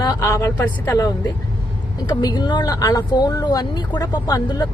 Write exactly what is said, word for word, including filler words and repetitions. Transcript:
ఆ వాళ్ళ పరిస్థితి అలా ఉంది. ఇంకా మిగిలిన వాళ్ళ వాళ్ళ ఫోన్లు అన్నీ కూడా పాపం అందులో.